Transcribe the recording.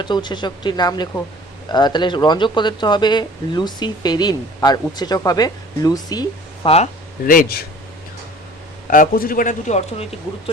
উৎসেচকটির নাম লেখো। তাহলে রঞ্জক পদার্থ হবে লুসিফেরিন আর উৎসেচক হবে লুসিফারেজ। কচুরিপানার দুটি অর্থনৈতিক গুরুত্ব।